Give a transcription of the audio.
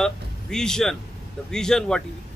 Vision, the vision what.